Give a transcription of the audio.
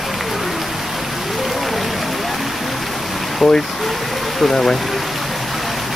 Boys, go that way.